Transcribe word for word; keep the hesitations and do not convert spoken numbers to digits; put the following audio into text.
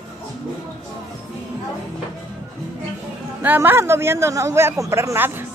Nada más ando viendo, no voy a comprar nada.